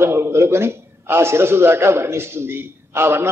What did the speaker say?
మొదలుకొని ఆ శిరస్సు దాకా వర్ణిస్తుంది. ఆ వర్ణన.